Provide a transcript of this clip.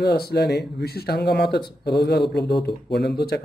असल्याने विशिष्ट हंगामातच रोजगार उपलब्ध होतो व नंतरच्या.